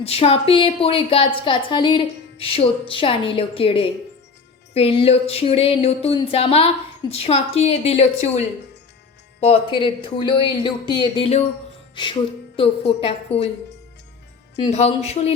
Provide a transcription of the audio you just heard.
ঝাঁপিয়ে পড়ে গাছগাছালির শয্যা নিল কেড়ে, ফেলল ছিঁড়ে নতুন জামা, ঝাঁকিয়ে দিল চুল, পথের ধুলোয় লুটিয়ে দিল সত্য ফোটা ফুল। ধ্বংসলীলা।